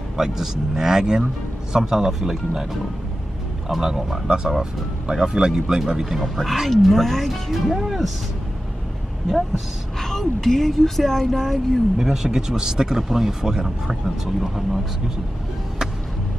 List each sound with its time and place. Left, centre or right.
0.2 s speech: centre
3.6 s speech: centre
4.3 s speech: centre
6.2 s speech: centre
9.9 s a woman's voice: centre
12.0 s speech: centre